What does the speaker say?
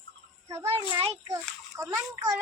সবাই like comment করো।